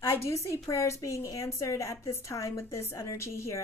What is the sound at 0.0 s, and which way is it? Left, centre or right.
A woman's voice, left.